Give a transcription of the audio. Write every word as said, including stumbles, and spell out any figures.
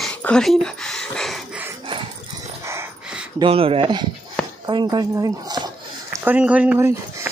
करिन। डाउन हो रहा है। करिन करिन करिन करिन करिन करिन।